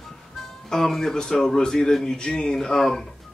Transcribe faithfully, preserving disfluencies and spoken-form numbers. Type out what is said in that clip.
Um, in the episode Rosita and Eugene, um,